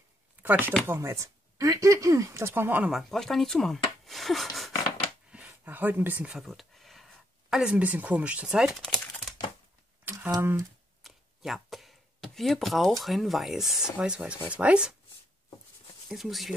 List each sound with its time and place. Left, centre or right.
0.4 s speech: right
0.8 s speech: right
2.9 s speech: centre
5.3 s speech: centre
6.3 s a sound: centre
7.7 s speech: centre
10.4 s speech: right
11.0 s a sound: centre
13.0 s speech: centre
16.1 s speech: centre